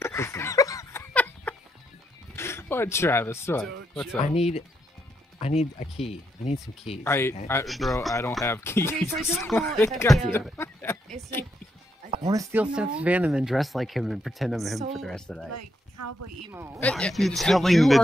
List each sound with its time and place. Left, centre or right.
0.0 s a sound: centre
2.3 s speech: centre
4.2 s speech: left
7.0 s speech: centre
12.3 s speech: centre
15.5 s speech: right
16.5 s speech: centre